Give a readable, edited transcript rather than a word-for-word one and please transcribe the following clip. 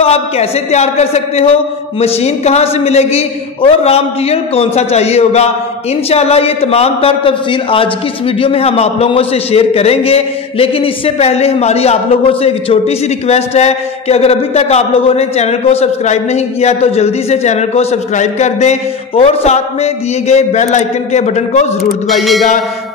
आप कैसे तैयार कर सकते हो, मशीन कहां से मिलेगी और रॉ मटेरियल कौन सा चाहिए होगा। इंशाल्लाह ये तमाम तर तफसील आज की इस वीडियो में हम आप लोगों से शेयर करेंगे। लेकिन इससे पहले हमारी आप लोगों से एक छोटी सी रिक्वेस्ट है कि अगर अभी तक आप लोगों ने चैनल को सब्सक्राइब नहीं किया तो जल्दी से चैनल को सब्सक्राइब कर दें और साथ में दिए गए बेल आइकन के बटन को ज़रूर दबाइएगा।